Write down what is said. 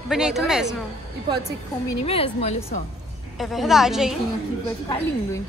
Bonito mesmo. E pode ser que combine mesmo, olha só. É verdade, hein? Aqui vai ficar lindo, hein?